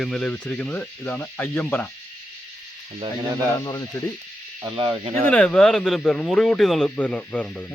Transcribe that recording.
ഇന്ന് ലഭിച്ചിരിക്കുന്നത് ഇതാണ് അയ്യമ്പന. അയ്യമ്പന എന്ന് പറഞ്ഞ ചെടി. ഇതിന് വേറെ എന്തെങ്കിലും പേരുണ്ട്? മുറികൂട്ടി എന്നുള്ള പേരുണ്ടോ ഇതിന്?